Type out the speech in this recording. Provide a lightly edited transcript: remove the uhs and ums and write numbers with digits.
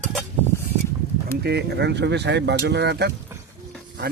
आमचे रणसोबे साहेब बाजूला राहतात.